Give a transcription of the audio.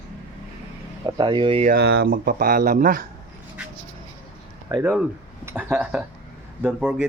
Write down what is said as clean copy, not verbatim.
At tayo'y magpapaalam na. Idol. Don't forget.